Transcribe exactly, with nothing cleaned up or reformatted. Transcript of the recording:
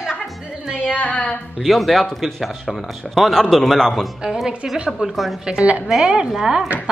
لحد لنا إياها. اليوم بدي يعطوا كل شيء عشرة من عشرة. هون أرضهم وملعبهم. هنا كثير بيحبوا ال corn flakes. هلا بيرلا.